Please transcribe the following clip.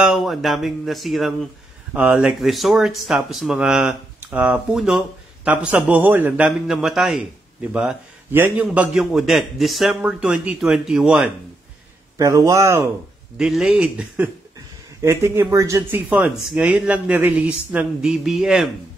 Ang daming nasirang like resorts, tapos mga puno, tapos sa Bohol, ang daming namatay, 'di ba? Yan yung bagyong Odette, December 2021. Pero wow, delayed. Eting emergency funds, ngayon lang nirelease ng DBM.